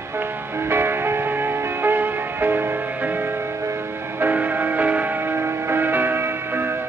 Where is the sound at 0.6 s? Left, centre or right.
Right.